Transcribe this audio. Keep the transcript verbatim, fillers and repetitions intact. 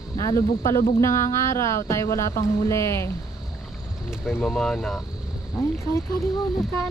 Nalubog palubog na nga ang araw. Tayo wala pang huli. Hindi pa yung mamana. Ay, kali-kaliwa na ka.